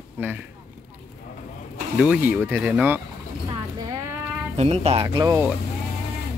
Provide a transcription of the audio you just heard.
ນະ ດູຫິວແທ້ໆເນາະ. ຕາກແດດ ໃຫ້ມັນຕາກໂລດ.